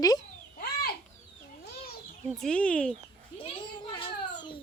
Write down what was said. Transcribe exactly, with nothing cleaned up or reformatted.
জি।